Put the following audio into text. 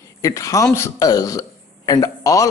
It harms us and all.